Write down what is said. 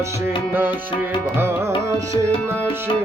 সে না সে ভাসে না সে।